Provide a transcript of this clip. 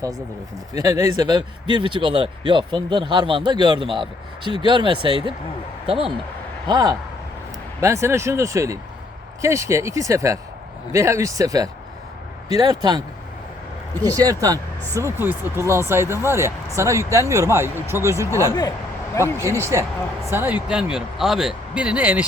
Fazladır o fındık. Yani neyse ben 1,5 olarak. Yok, fındığın harmanda gördüm abi. Şimdi görmeseydim tamam mı? Ha ben sana şunu da söyleyeyim. Keşke iki sefer veya üç sefer birer tank, ikişer tank sıvı kullansaydım var ya, sana yüklenmiyorum ha, çok özür dilerim. Abi, Bak enişte, sana yüklenmiyorum. Abi birini enişte.